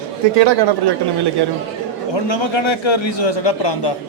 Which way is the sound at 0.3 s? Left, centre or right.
Right.